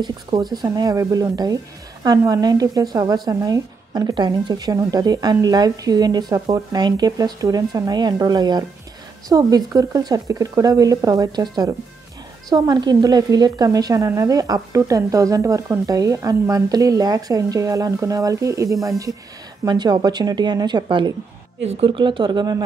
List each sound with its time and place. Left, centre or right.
0.0 s speech: centre
12.4 s speech: centre